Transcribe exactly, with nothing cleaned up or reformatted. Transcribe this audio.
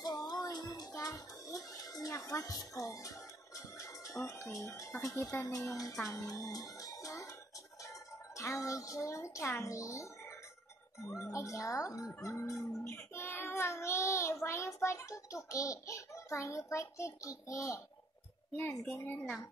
Ko yung dati inakwats ko. Okay. Makikita na yung tummy mo. Ha? Tummy ko yung tummy. Mm. Ito? Mm-mm. Ah, Mami, paano pa tutuki? Paano pa tutuki? Yan, ganyan lang.